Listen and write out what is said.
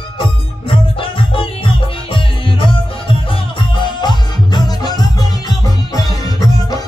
(no speech)